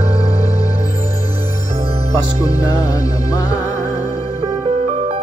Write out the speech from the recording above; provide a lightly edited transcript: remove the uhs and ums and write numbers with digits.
Pasko na naman.